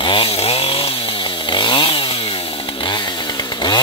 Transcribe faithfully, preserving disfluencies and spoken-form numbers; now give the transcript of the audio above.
(no speech)